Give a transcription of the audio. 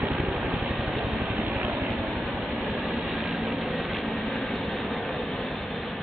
(no speech)